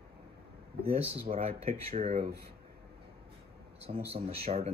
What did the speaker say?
This is what I picture of, it's almost on the Chardonnay.